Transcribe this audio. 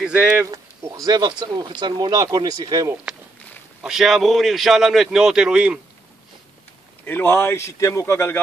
זאב וכזב וכצלמונה כל נסיכמו. אשר אמרו נרשע לנו את נאות אלוהים. אלוהי שיתמו כגלגל.